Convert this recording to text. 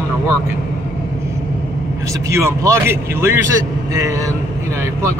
Or working. Because if you unplug it, you lose it, and you know, you plug